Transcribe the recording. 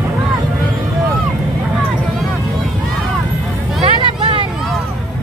Caravan.